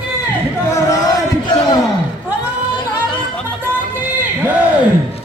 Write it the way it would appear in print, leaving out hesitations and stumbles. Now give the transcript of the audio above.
ಧಿಕ್ಕಾರ, ಧಿಕ್ಕಾರ. ಜೈ.